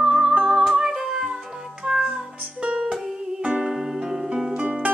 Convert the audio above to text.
And a God to me.